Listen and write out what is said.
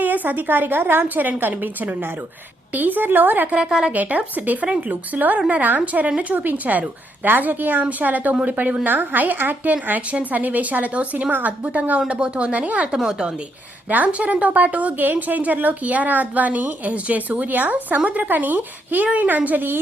IAS అధికారిగా Ram Charan కనిపించనున్నారు. Teaser లో రకరకాల getups, different looks లో ఉన్న రామ్ చరణ్ ను చూపించారు. రాజకీయ అంశాలతో ముడిపడి ఉన్న high octane action సన్నివేశాలతో సినిమా అద్భుతంగా ఉండబోతోందని అర్థమవుతోంది. రామ్ చరణ్ తో పాటు గేమ్ చేంజర్ లో కియారా అద్వానీ, ఎస్జే సూర్య, సముద్రకని, హీరోయిన్ అంజలి,